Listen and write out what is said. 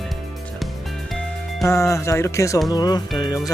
자, 이렇게 해서 오늘 영상.